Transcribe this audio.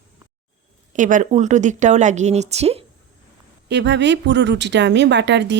এবার উল্টো দিকটাও লাগিয়ে নিচ্ছি। এভাবেই পুরো রুটিটা আমি বাটার দিয়ে।